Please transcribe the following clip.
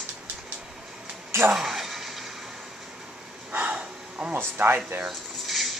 God! Almost died there.